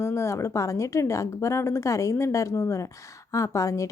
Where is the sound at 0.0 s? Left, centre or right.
Left.